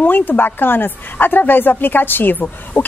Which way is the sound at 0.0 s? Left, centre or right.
Left.